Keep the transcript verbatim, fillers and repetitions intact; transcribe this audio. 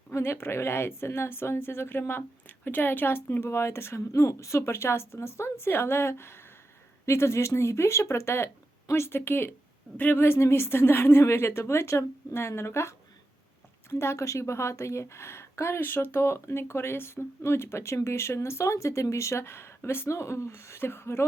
Вони проявляються на сонці, зокрема. Хоча я часто не буваю, так скажемо, ну, супер часто на сонці, але літо, звісно, їх більше, проте ось такий приблизно мій стандартний вигляд обличчя на, на руках. Також їх багато є. Кажуть, що то не корисно. Ну, типа, чим більше на сонці, тим більше весну в тих.